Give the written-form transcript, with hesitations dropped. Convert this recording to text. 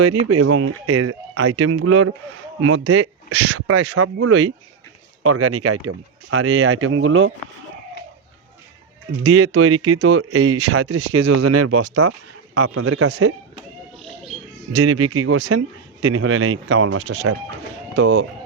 তৈরি এবং এর আইটেমগুলোর মধ্যে প্রায় সবগুলোই অর্গানিক আইটেম। আর এই আইটেমগুলো দিয়ে তৈরিকৃত এই 37 কেজি ওজনের বস্তা আপনাদের কাছে যিনি বিক্রি করছেন তিনি হলেন এই কামাল মাস্টার সাহেব। তো।